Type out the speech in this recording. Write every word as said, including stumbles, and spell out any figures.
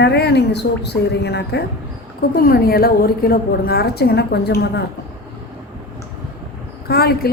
நிறையா நீங்கள் சோப்பு செய்கிறீங்கனாக்கா குப்பைமேனி இலை ஒரு கிலோ போடுங்க. அரைச்சிங்கன்னா கொஞ்சமாக தான் இருக்கும். கால் கிலோ.